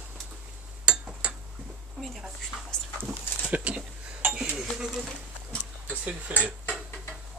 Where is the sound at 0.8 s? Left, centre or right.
Centre.